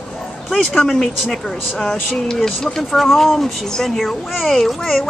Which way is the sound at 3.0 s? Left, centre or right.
Centre.